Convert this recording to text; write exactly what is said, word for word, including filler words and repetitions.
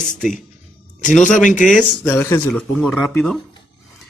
Este. Si no saben qué es, a ver, se los pongo rápido.